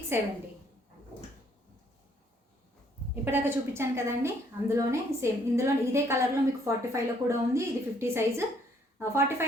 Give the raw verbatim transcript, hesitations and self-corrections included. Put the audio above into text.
Seventy. ఇప్పటిదాకా చూపించాను కదండి, అందులోనే సేమ్ ఇందులో ఇదే కలర్లో మీకు ఫార్టీ ఫైవ్లో కూడా ఉంది. ఇది fifty size, forty five.